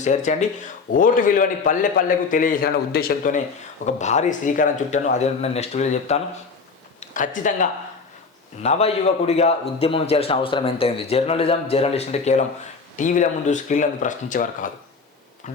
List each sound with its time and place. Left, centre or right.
0.0 s a man's voice: left